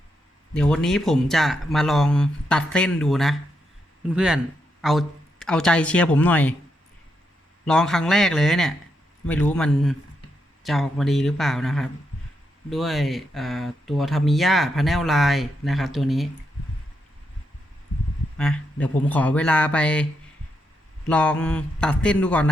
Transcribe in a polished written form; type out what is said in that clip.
เดี๋ยววันนี้ผมจะมาลองตัดเส้นดูนะ เพื่อนๆ เอาใจเชียร์ผมหน่อย ลองครั้งแรกเลยเนี่ย ไม่รู้มันจะออกมาดีหรือเปล่านะครับ ด้วยตัว Tamiya Panel Line นะครับตัวนี้ มาเดี๋ยวผมขอเวลาไปลองตัดเส้นดูก่อนนะ